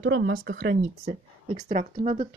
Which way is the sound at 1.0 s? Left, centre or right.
Right.